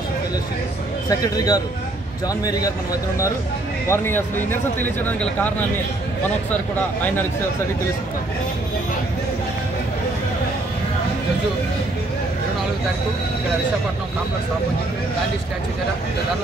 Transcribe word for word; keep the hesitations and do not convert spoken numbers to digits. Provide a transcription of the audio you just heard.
Fellowship secretary గారు John Mary గారు మన మధ్య ఉన్నారు. వారిని అసలు ఈ నిరసన తెలియజేయడానికి గల కారణాన్ని మనం ఒకసారి కూడా ఆయన అడిగి ఒకసారి తెలుసుకుందాం. ఈరోజు ఇరవై నాలుగు తారీఖు ఇక్కడ Visakhapatnam complex opposite Gandhi statue దగ్గర.